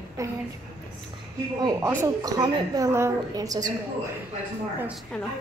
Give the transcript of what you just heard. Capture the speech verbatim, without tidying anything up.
And oh, also comment below and subscribe. Channel.